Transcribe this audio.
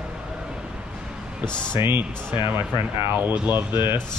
The Saints. Yeah, my friend Al would love this.